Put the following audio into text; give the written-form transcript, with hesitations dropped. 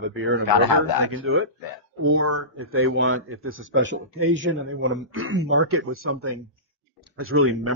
A beer and a burger, Gotta have that. They can do it. Yeah. Or if they want, if this is a special occasion and they want to mark it with something that's really memorable.